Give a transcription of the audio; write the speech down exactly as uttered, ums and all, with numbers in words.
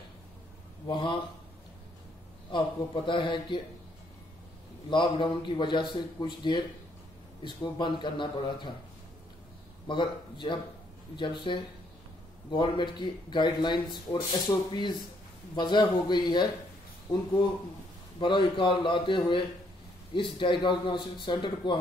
वहाँ आपको पता है कि लॉकडाउन की वजह से कुछ देर इसको बंद करना पड़ा था, मगर जब जब से गवर्नमेंट की गाइडलाइंस और एस ओ पीज़ वज़ह हो गई है, उनको बरूए-कार लाते हुए इस डायग्नोस्टिक सेंटर को।